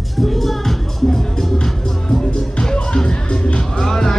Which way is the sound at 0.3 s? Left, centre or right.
Centre.